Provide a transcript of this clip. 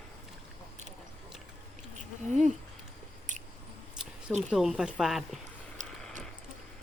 ส้มๆ ฝาดๆ